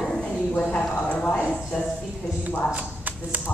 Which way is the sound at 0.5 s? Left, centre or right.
Left.